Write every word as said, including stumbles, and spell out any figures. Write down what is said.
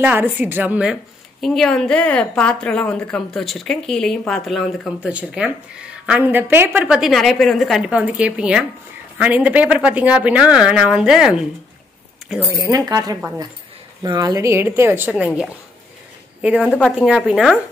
அரிசி ட்ரம்மு. இங்கே வந்து பாத்திரம்லாம் வந்து கமுத்து வச்சுருக்கேன். கீழேயும் பாத்திரம்லாம் வந்து கமுத்து வச்சுருக்கேன். அண்ட் இந்த பேப்பர் பற்றி நிறைய பேர் வந்து கண்டிப்பாக வந்து கேட்பீங்க. அண்ட் இந்த பேப்பர் பார்த்தீங்க அப்படின்னா நான் வந்து இது உங்களுக்கு என்னென்னு காட்டுறேன் பாருங்கள். நான் ஆல்ரெடி எடுத்தே வச்சுருந்தேன் இங்கே. இது வந்து பார்த்தீங்க அப்படின்னா.